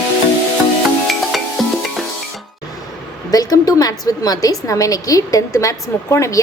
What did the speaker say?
Welcome to Maths with Mathesh. நம்ம இன்னைக்கு 10th maths முக்கோணவியல்.